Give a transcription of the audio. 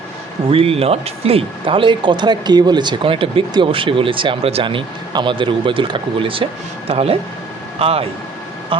Will not flee. তাহলে এই কথাটা কে বলেছে? কোনো একটা ব্যক্তি অবশ্যই বলেছে, আমরা জানি, আমাদের উবায়দুল কাকু বলেছে। তাহলে আই.